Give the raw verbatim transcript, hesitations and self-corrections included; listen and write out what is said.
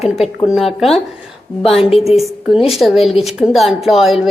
పక్కన పెట్టుకున్నాక బాండి తీసుకుని స్టవ్ వెలిగించుకుని దాంట్లో ఆయిల్.